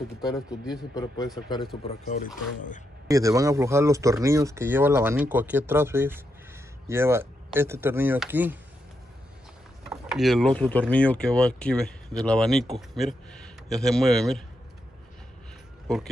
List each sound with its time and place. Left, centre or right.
0.9 s speech: centre
1.9 s speech: left
3.1 s speech: centre
9.8 s speech: centre
15.9 s speech: centre